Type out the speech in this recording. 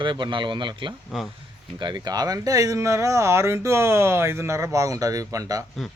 1400 అట్లా. ఇంకా అది కాదంటే 5.5, 6 ఇంటూ 5.5 బాగుంటుంది పంట.